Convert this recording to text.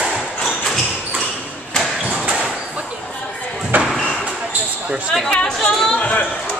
What game is this? I just got First game. Cashel.